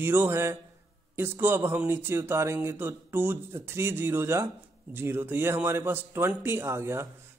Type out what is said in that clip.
0 है, इसको अब हम नीचे उतारेंगे तो 2 3 0 जा 0, तो ये हमारे पास 20 आ गया।